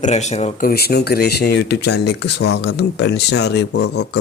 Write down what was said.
പ്രേക്ഷകർക്ക് Vishnu creation YouTube ചാനലിലേക്ക് സ്വാഗതം. പെൻഷൻ അറിയിപ്പുകൾക്കൊക്കെ.